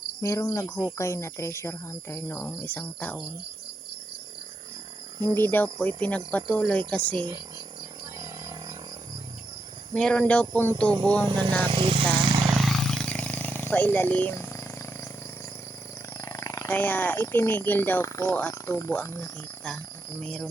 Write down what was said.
Merong naghukay na treasure hunter noong isang taon. Hindi daw po ipinagpatuloy kasi meron daw pong tubo na nakita pailalim. Kaya itinigil daw po at tubo ang nakita at mayroon.